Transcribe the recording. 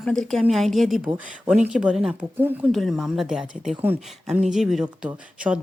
আপনাদেরকে আমি আইডিয়া দিব। অনেকে বলেন আপু কোন কোন ধরনের মামলা দেওয়া যায়। দেখুন আমি নিজেই বিরক্ত, সৎ।